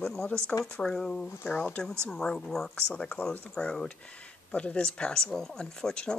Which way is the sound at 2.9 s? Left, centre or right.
Left.